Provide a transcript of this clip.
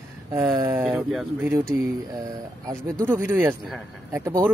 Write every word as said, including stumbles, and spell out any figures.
ভিডিওটি আসবে। ভিডিওটি আসবে, দুটো ভিডিওই আসবে, হ্যাঁ, হ্যাঁ। একটা বহু।